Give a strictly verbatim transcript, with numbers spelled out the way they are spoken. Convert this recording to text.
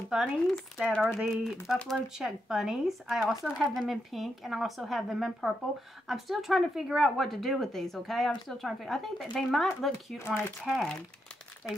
Bunnies that are the Buffalo Check bunnies. I also have them in pink and I also have them in purple. I'm still trying to figure out what to do with these, okay? I'm still trying to figure. I think that they might look cute on a tag. They